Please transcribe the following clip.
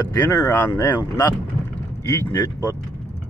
Dinner on now, not eating it, but.